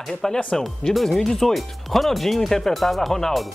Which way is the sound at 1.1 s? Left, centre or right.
Centre.